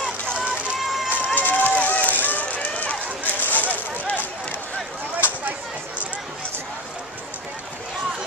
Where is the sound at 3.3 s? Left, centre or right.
Left.